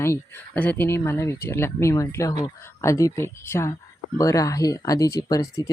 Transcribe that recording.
नाही, असं तिने मला विचारलं. मी म्हटलं, हो, आधीपेक्षा बरं आहे. आधीची परिस्थिती.